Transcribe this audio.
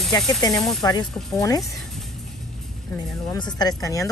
Ya que tenemos varios cupones, miren, lo vamos a estar escaneando.